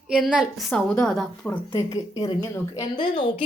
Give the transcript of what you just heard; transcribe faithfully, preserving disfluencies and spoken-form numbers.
എന്നാൽ സൗദ അതാ പുറത്തേക്ക് ഇറങ്ങി നോക്കി. എന്ത് നോക്കി?